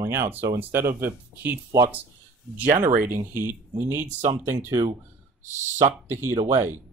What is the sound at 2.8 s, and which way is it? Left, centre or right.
Speech, right.